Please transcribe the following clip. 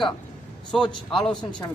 సోచ్ ఆలోచించండి.